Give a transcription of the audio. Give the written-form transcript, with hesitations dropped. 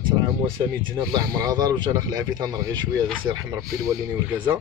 Ṛɛam wa sami ddna, Allah iɛemmerha dar, ucan-ax lɛafit ad nerɣi cwiya, ad as-irḥem Rebbi lwalidin i urgaz-a.